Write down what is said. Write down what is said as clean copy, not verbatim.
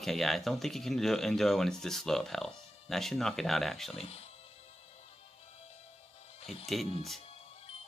Okay, yeah, I don't think you can endure when it's this low of health. That should knock it out, actually. It didn't.